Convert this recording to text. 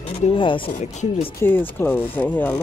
They do have some of the cutest kids' clothes in here.